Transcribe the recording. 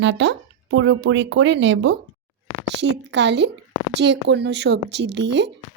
রান্নাটা পুরোপুরি করে নেব। শীতকালীন যে কোনো সবজি দিয়ে।